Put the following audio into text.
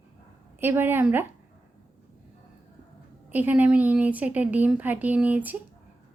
এবারে আমরা এখানে আমি নিয়ে নিয়েছি একটা ডিম ফাটিয়ে নিয়েছি।